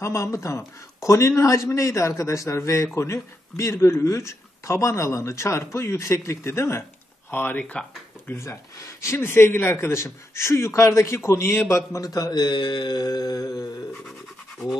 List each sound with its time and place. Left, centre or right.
0.0 s speech: left
7.2 s speech: left
8.4 s speech: left
12.0 s speech: left
13.0 s speech: left